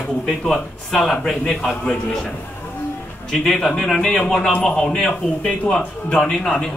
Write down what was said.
Hu peb tuaj celebrate nej qhov graduation. Tsis ntev tom ntej no nej yuav muaj noj muaj haus, nej yuav hu peb tuaj nrog nej noj nej.